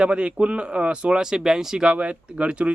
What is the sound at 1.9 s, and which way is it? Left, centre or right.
Speech, right.